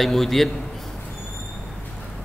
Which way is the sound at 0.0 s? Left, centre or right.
Centre.